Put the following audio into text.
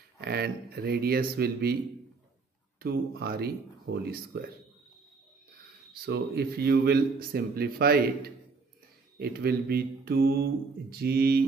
and radius will be 2Re whole square. So if you will simplify it, it will be 2G.